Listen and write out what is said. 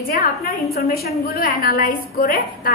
যে আপনার ইনফরমেশনগুলো অ্যানালাইজ করে।